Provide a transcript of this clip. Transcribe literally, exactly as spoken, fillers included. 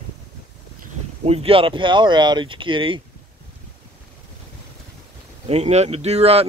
We've got a power outage, kitty. Ain't nothing to do right